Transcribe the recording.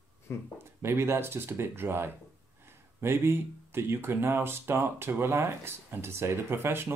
Maybe that's just a bit dry. Maybe that you can now start to relax and to say the professional